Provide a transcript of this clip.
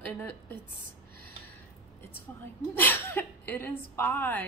And it's fine. It is fine.